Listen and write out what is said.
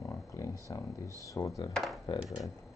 Clean some of this solder pad right.